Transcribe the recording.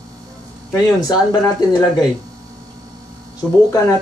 Ngayon, saan ba natin ilagay? Subukan natin.